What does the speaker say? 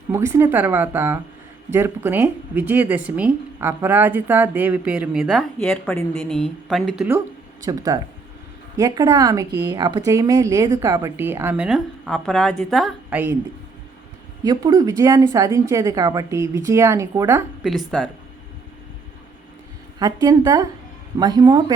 ముగిసిన తర్వాత జరుపుకునే విజయదశమి అపరాజితా దేవి పేరు మీద ఏర్పడిందని పండితులు చెబుతారు. ఎక్కడా ఆమెకి అపజయమే లేదు కాబట్టి ఆమెను అపరాజిత అయింది. ఎప్పుడు విజయాన్ని సాధించేది కాబట్టి విజయ అని కూడా పిలుస్తారు. అత్యంత మహిమోపేతమైన.